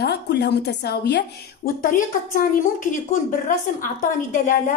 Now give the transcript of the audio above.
كلها متساوية. والطريقة الثانية ممكن يكون بالرسم أعطاني دلالات.